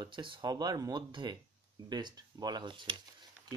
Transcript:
হচ্ছে, সবার মধ্যে বেস্ট বলা হচ্ছে।